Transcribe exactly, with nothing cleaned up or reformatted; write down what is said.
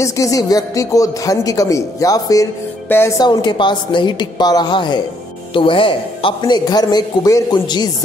जिस किसी व्यक्ति को धन की कमी या फिर पैसा उनके पास नहीं टिक पा रहा है तो वह अपने घर में कुबेर कुंजी।